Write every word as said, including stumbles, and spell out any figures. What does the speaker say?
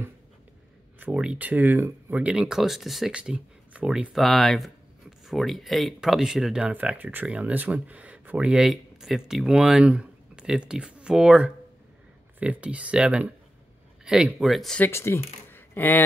forty-two, we're getting close to sixty, forty-five, forty-eight, probably should have done a factor tree on this one, forty-eight, fifty-one, fifty-four, fifty-seven. Hey, we're at sixty, and